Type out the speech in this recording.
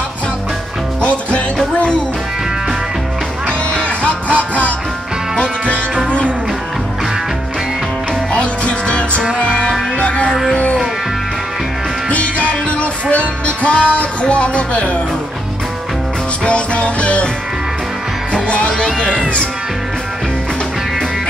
Hop, hop, goes the kangaroo. Hop, hop, hop, goes the kangaroo. All the kids dance around like a roo. He got a little friend he called Koala Bear. Spells down there, Koala Bears.